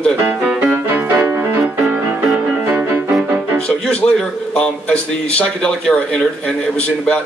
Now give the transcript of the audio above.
So years later, as the psychedelic era entered, and it was in about